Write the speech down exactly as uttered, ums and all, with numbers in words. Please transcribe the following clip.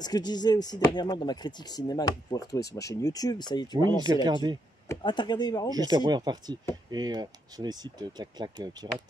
Ce que je disais aussi dernièrement dans ma critique cinéma que vous pouvez retrouver sur ma chaîne YouTube, ça y est, tu m'as Oui, j'ai regardé. Ah, t'as regardé? Oh, merci. Juste La première partie. Et euh, sur les sites clac clac pirates.